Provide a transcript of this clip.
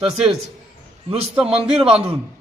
तसेच नुसतं मंदिर बांधून.